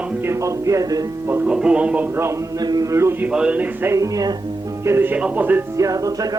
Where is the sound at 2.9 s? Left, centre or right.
Right.